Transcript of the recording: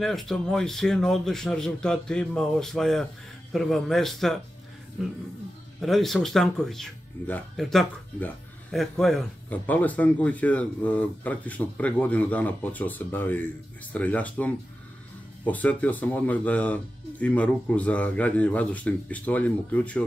Nešto, moj sin odlične rezultate ima, osvaja prva mesta. Radi se o Stankoviću. Da. Je li tako? Da. E, ko je on? Pa Pavle Stanković je praktično pre godinu dana počeo se bavi streljaštvom. Osetio sam odmah da ima ruku za gađanje vazdušnim pištoljem, uključio.